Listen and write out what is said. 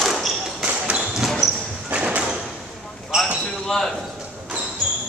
5-2 left.